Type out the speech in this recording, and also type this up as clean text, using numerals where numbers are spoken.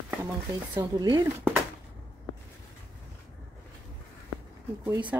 A manutenção do lírio. E com isso.